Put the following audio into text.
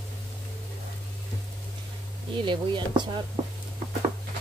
Y le voy a echar.